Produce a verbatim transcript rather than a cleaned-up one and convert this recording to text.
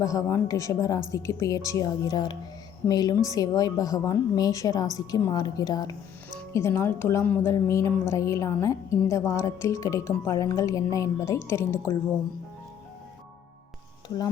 பகவான் ரிஷப ராசிக்கு பெயர்ச்சி ஆகிறார். மேலும் செவ்வாய் பகவான் மேஷ ராசிக்கு மாறுகிறார். இதனால் துலாம் முதல் மீனம் வரையிலான இந்த வாரத்தில் கிடைக்கும் பலன்கள் என்ன என்பதை தெரிந்து கொள்வோம். துலாம்.